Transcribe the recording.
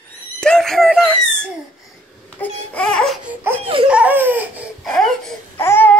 Don't hurt us.